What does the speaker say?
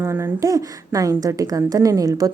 అని అంటే 9:30కి అంతా నేను వెళ్ళిపోతాను.